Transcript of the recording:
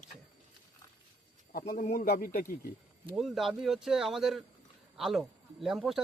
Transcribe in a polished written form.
আপনাদের মূল দাবিটা কি কি? মূল দাবি হচ্ছে আমাদের আলো, ল্যাম্পপোস্ট।